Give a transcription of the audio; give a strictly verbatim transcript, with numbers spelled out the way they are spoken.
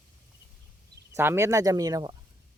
สามเมตรน่าจะมีนะพ่อ